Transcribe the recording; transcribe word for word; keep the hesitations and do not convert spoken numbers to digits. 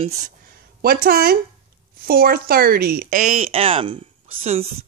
What time? four thirty A M Since